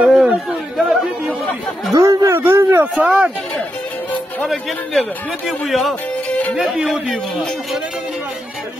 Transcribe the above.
Duymuyor, duymuyor, sağır. Bana gelin nerede? Ne diyor bu ya? Ne diyor diyor bana?